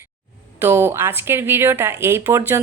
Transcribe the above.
তো আজকের ভিডিওটা এই পর্যন্ত।